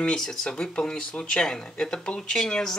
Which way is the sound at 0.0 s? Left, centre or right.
Centre.